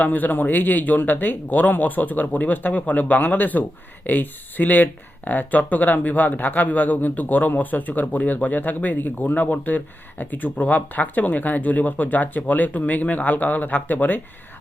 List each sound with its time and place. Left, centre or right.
0.0 s speech: left